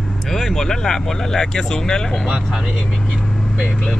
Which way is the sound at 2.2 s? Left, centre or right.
Centre.